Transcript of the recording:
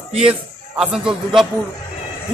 PS Asansol Durgapur.